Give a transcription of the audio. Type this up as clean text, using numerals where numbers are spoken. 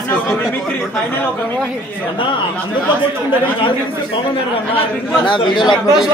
నా వీడియోలు అప్లోడ్.